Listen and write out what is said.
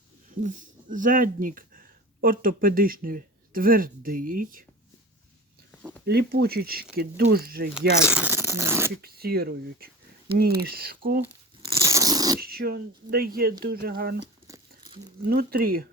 Заднік ортопедичний твердий. Ліпучечки дуже якісно фіксують ніжку, що дає дуже гарно. Внутрі.